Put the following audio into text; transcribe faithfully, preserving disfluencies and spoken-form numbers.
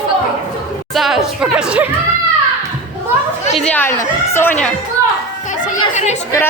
Саш, покажи. Идеально. Соня.